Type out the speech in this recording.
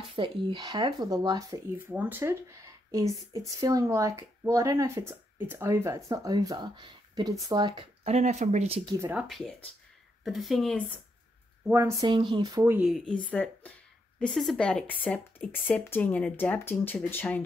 That you have, or the life that you've wanted, is it's feeling like, well, I don't know if it's over. It's not over, but it's like, I don't know if I'm ready to give it up yet. But the thing is, what I'm seeing here for you is that this is about accepting and adapting to the change.